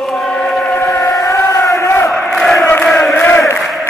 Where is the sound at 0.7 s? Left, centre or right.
Left.